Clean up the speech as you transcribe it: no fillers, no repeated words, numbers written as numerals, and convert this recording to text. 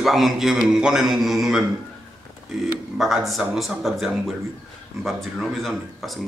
Se pa mwen ki renmen, m konnen nou menm, m pa ka di sa non, sa m t ap di a m bwè l wi. M p ap di l non mezanmi, paske m.